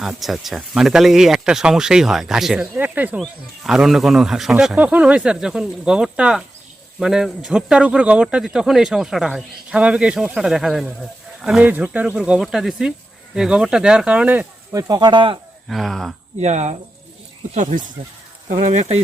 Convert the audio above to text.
আচ্ছা আচ্ছা, মানে তাহলে এই একটা সমস্যাই হয় ঘাসের? স্যার, একটাই সমস্যা। আর অন্য কোনো সমস্যা? এটা কখন হয় স্যার? যখন গোবরটা মানে ঝোপটার উপর গোবরটা দিই তখন এই সমস্যাটা হয়। স্বাভাবিক এই সমস্যাটা দেখা যায় না স্যার। আমি এই ঝোপটার উপর গোবরটা দিছি, এই গোবরটা দেওয়ার কারণে ওই পোকাটা উৎপাত হয়েছে স্যার। তখন আমি একটা